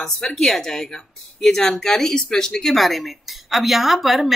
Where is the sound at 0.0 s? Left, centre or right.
Centre.